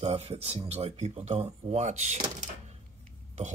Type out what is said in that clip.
Stuff, it seems like people don't watch the whole.